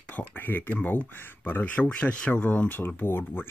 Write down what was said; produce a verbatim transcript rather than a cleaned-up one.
Pot hair gimbal, but it's also soldered onto the board, which